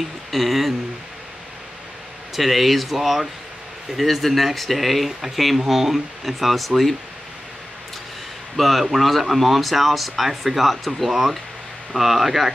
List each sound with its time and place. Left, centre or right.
0.3 s speech: centre
2.3 s speech: centre
8.5 s speech: centre